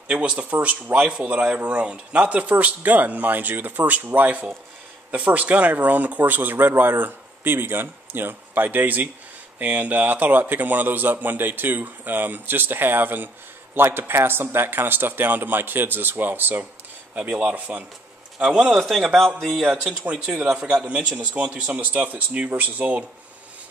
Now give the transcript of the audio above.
It was the first rifle that I ever owned. Not the first gun, mind you, the first rifle. The first gun I ever owned, of course, was a Red Ryder BB gun, you know, by Daisy. And I thought about picking one of those up one day too, just to have, and like to pass that kind of stuff down to my kids as well. So that'd be a lot of fun. One other thing about the 10/22 that I forgot to mention is going through some of the stuff that's new versus old.